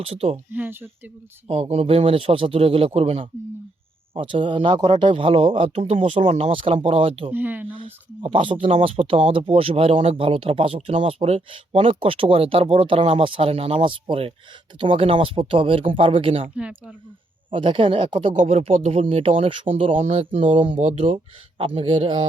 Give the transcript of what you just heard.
বলছো তো? হ্যাঁ, সত্যি বলছি। ও, কোনো বেইমানি ছলচাতুরি এগুলো করবে না? না। আচ্ছা, না করাটাই ভালো। আর তুমি তো মুসলমান, নামাজ কালাম পড়া হয়তো? হ্যাঁ, নামাজ কালাম। পাঁচ ওয়াক্ত নামাজ পড়তে হবে। আমাদের প্রবাসী ভাইরা অনেক ভালো, তারা পাঁচ ওয়াক্ত নামাজ পড়ে, অনেক কষ্ট করে, তারপরও তারা নামাজ ছাড়ে না, নামাজ পড়ে। তো তোমাকে নামাজ পড়তে হবে, এরকম পারবে কিনা? হ্যাঁ, পারবো। দেখেন, এক কথা গবরে পদ্মফুল, মেয়েটা অনেক সুন্দর, অনেক নরম ভদ্র। আপনাকে।